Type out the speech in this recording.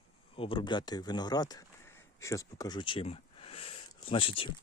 Обробляти виноград. Зараз покажу чим. Значить,